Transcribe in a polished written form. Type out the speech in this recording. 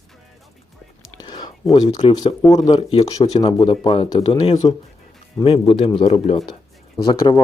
Ось відкрився ордер, і якщо ціна буде падати донизу, ми будемо заробляти. Закриваю.